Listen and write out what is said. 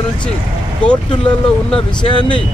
నుంచి కోర్టులలో ఉన్న విషయాన్ని.